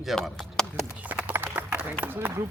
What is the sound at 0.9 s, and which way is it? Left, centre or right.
Run, centre.